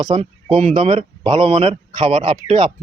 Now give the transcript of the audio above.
কম দামের ভালো মানের খাবার আপনি।